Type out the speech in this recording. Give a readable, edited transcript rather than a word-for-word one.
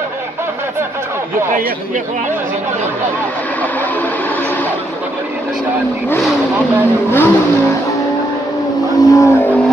Jaka.